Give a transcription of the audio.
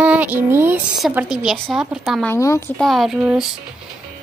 Ini seperti biasa, pertamanya kita harus